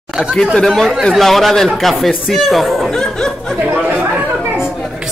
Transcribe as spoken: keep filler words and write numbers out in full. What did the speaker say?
Aquí tenemos, es la hora del cafecito. Aquí.